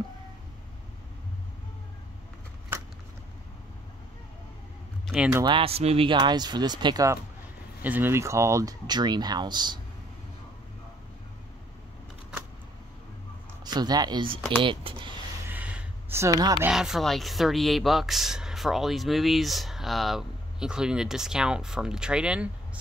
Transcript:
And the last movie, guys, for this pickup is a movie called Dreamhouse. So that is it. So not bad for like 38 bucks for all these movies, including the discount from the trade-in.